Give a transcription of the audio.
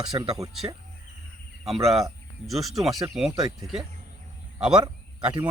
প্রোডাকশানটা হচ্ছে। আমরা জ্যৈষ্ঠ মাসের 15 তারিখ থেকে আবার কাটিমন।